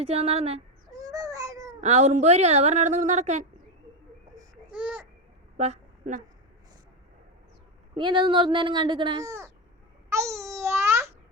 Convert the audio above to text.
നടന്നേ. ആ ഉറുമ്പ് വരും, അതാ പറഞ്ഞ അവിടെ നടക്കാൻ. വാ എന്നാ. നീ എന്താ നേരം കണ്ടിക്കണേ?